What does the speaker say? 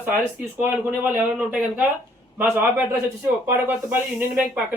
సారీస్ తీసుకోవాలనుకునే వాళ్ళు ఎవరైనా ఉంటే కనుక మా షాప్ అడ్రస్ వచ్చేసి ఉప్పాడ కొత్తపల్లి యూనియన్ బ్యాంక్ పక్కన.